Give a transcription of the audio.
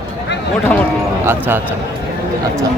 মোটামুটি। আচ্ছা আচ্ছা আচ্ছা।